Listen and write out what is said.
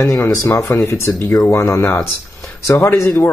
Depending on the smartphone if it's a bigger one or not. So how does it work?